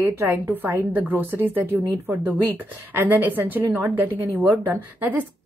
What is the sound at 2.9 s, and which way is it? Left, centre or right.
A woman's voice, right.